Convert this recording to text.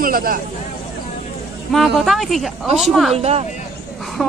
Ma bo tangwi thik. O, sikumul da.